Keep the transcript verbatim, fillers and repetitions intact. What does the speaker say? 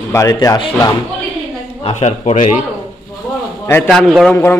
বাড়িতে আসলাম, আসার পরেই এই টান গরম গরম।